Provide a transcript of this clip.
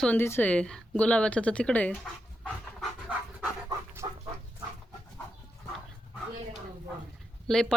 जास्वंदीचं आहे, गुलाबाचं तर तिकडे आहे. लय.